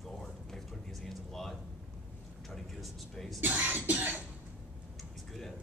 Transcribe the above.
Guard. They put it in his hands a lot, try to get us some space. He's good at it.